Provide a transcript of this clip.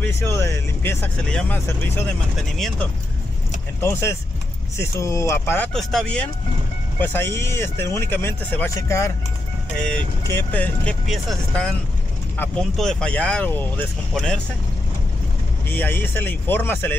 Servicio de limpieza que se le llama servicio de mantenimiento. Entonces, si su aparato está bien, pues ahí únicamente se va a checar qué piezas están a punto de fallar o descomponerse, y ahí se le informa, se le